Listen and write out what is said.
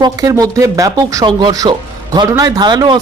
পক্ষের মধ্যে ব্যাপক সংঘর্ষ। ঘটনায় ধারালো।